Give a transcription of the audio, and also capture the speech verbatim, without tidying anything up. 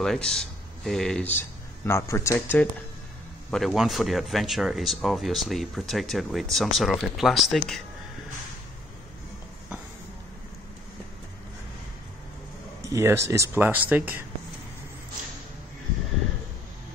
X is not protected, but the one for the Adventure is obviously protected with some sort of a plastic. Yes, it's plastic.